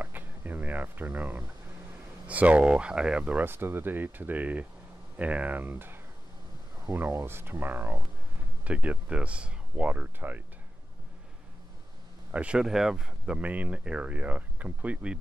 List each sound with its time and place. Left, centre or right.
0.0 s a sound: right
2.2 s speech: centre
12.3 s speech: centre